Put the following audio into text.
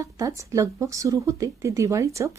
लागताच लगबग सुरू होते ते दिवाळीचं.